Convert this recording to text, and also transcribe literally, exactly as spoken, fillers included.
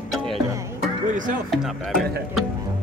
Yeah, you doing? Good yourself? Not bad, man.